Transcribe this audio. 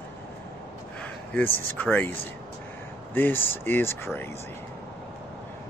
This is crazy. This is crazy.